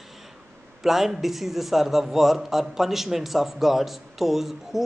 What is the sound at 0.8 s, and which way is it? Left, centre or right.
A man's voice, centre.